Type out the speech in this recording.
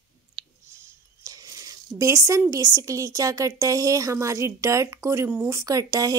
बेसन बेसिकली क्या करता है, हमारी डर्ट को रिमूव करता है।